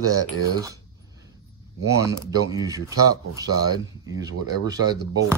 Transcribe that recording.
That is, one, don't use your top side. Use whatever side the bolt